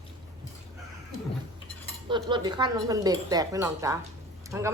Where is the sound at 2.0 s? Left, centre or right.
Centre.